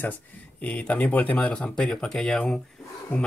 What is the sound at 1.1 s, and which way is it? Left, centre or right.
Speech, left.